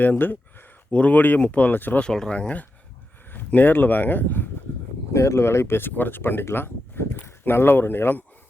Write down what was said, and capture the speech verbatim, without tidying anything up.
சேர்ந்து ஒரு கோடியே முப்பது லட்ச ரூபா சொல்கிறாங்க. நேரில் வாங்க, நேரில் விலையை பேசி குறைச்சி பண்ணிக்கலாம். நல்ல ஒரு நிலம்.